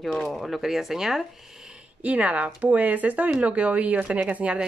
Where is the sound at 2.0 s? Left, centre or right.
Centre.